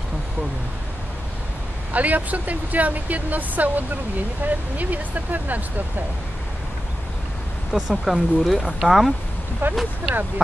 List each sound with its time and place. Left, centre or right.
1.9 s speech: right
7.7 s speech: centre
9.6 s speech: right